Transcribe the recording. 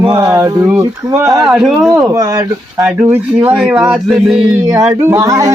આઢું. આઢું. આઢું સિવાય વાત નહીં આઢું.